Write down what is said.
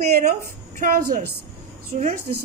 Pair of trousers. Students, this